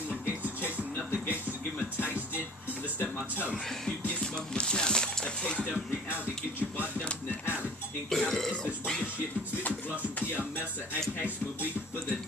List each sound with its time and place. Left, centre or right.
0.1 s music: right
4.2 s music: centre
7.0 s music: left
8.1 s burping: centre